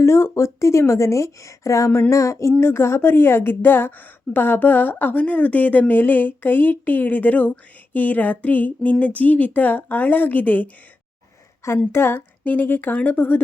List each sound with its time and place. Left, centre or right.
0.0 s speech: left
2.5 s speech: left
11.9 s speech: left